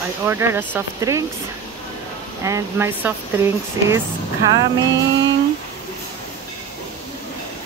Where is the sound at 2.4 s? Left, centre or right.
Centre.